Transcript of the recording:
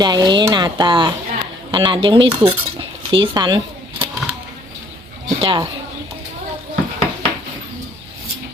ใจหน้าตา ขนาดยังไม่สุกสีสัน จ้า